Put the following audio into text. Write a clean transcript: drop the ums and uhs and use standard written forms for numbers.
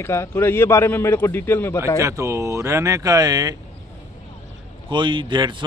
का थोड़ा ये बारे में मेरे को डिटेल में बताएं। अच्छा, तो रहने का है कोई 150।